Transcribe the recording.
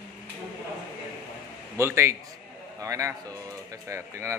Voltage. Okay na. So, tester. Tingnan natin.